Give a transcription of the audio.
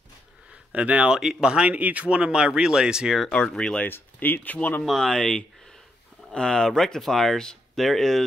And now behind each one of my relays here, or relays, each one of my rectifiers, there is